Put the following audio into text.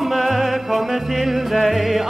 Komme til deg.